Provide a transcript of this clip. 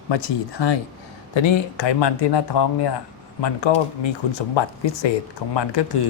มาฉีดให้แต่นี้ไขมันที่หน้าท้องเนี่ยมันก็มีคุณสมบัติพิเศษของมันก็คือ